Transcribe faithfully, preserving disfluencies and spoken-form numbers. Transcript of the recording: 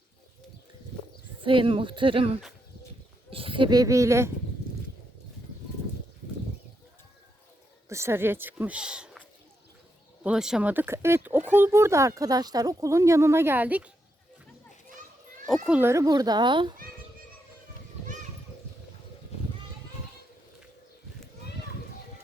Sayın muhtarım iş sebebiyle dışarıya çıkmış. Ulaşamadık. Evet, okul burada arkadaşlar. Okulun yanına geldik. Okulları burada.